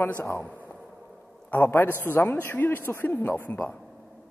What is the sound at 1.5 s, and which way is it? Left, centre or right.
A man's voice, left.